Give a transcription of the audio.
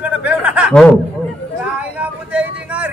ඔව්. පුතේ ඉතින්.